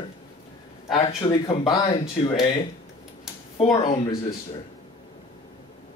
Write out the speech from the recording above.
Actually combined to a 4 ohm resistor.